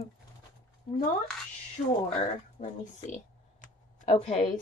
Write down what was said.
Not sure. Let me see. Okay,